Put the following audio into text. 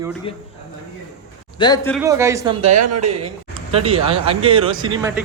ಹುಡುಗಿ ದಯ ತಿರ್ಗೋ ಗೈಸ್, ನಮ್ ದಯ ನೋಡಿ ಹೆಂಗ್. ತಡಿ, ಹಂಗೆ ಇರು, ಸಿನಿಮ್ಯಾಟಿಕ್.